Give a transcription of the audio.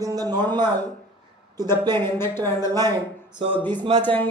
The normal to the plane n vector and the line, so this much angle.